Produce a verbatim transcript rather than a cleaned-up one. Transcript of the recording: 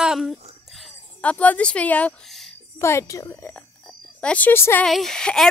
Um, upload this video, but let's just say.